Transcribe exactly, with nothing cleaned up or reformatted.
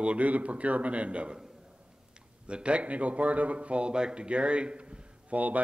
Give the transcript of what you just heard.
We'll do the procurement end of it. The technical part of it, fall back to Gary, fall back.